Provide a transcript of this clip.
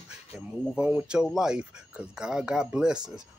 And move on with your life, because God got blessings.